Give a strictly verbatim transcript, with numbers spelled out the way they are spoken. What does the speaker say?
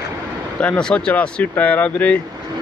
تن سو چوراسی ٹائر آ ویرے۔